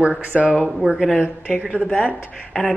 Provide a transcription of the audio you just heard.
Work, so we're gonna take her to the vet, and I